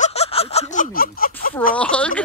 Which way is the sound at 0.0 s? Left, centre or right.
Centre.